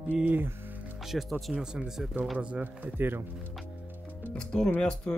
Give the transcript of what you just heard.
И 680 долара за Ethereum. На второ място.